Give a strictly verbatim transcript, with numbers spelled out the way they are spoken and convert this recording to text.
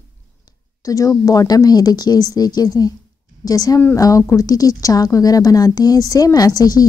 तो जो बॉटम है देखिए इस तरीके से, जैसे हम कुर्ती की चाक वगैरह बनाते हैं सेम ऐसे ही।